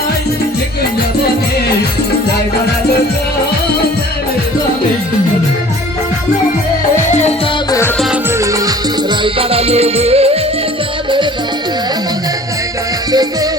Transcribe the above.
রাই দাঁড়ালো। রাই দাঁড়ালো।